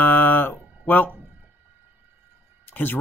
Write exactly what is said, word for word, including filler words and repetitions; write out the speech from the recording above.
Uh, well, his